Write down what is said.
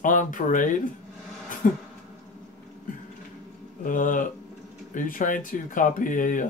On parade? Are you trying to copy a